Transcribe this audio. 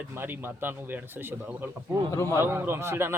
મારી માતાનું વેણ છે સભાવાળું. હું રમશીડાના.